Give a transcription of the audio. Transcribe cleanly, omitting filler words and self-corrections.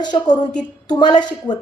करून ती तुम्हाला शिकवत.